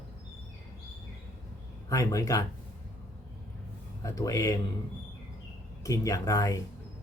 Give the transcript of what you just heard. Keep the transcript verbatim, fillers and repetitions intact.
ให้เหมือนกัน ตัวเอง กินอย่างไร